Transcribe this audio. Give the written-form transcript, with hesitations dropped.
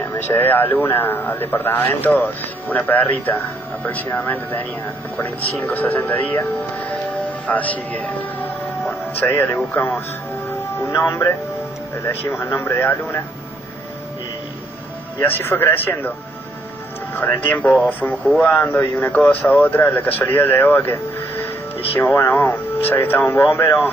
Me llevé a Luna al departamento, una perrita, aproximadamente tenía 45, 60 días, así que bueno, enseguida le buscamos un nombre, elegimos el nombre de Aluna y así fue creciendo. Con el tiempo fuimos jugando y una cosa a otra, la casualidad llegó a que dijimos, bueno, vamos, ya que estamos en bomberos, vamos.